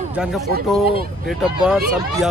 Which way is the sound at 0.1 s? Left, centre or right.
Centre.